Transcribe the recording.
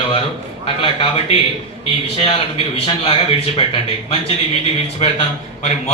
వారు అట్లా. కాబట్టి ఈ విషయాలను మీరు విషంలాగా విడిచిపెట్టండి. మంచిది, వీటిని విడిచిపెడతాం. మరి.